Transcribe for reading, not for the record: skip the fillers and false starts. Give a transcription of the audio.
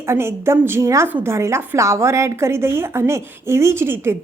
અને એકદમ ઝીણા સુધારેલા ફ્લાવર એડ કરી દઈએ અને એવી જ રીતે.